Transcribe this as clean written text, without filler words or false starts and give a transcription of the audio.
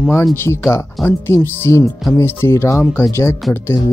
हनुमान जी का अंतिम सीन हमें श्री राम का जय करते हुए।